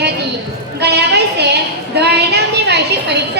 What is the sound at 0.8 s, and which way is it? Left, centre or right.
Speech, right.